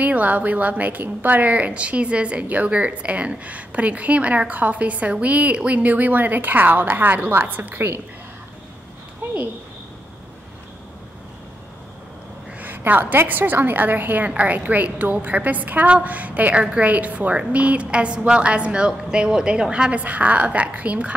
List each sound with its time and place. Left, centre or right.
0.0 s a woman's voice: right
12.5 s a sound: right
13.3 s a woman's voice: right